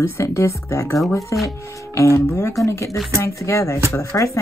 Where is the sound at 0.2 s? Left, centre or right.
Left.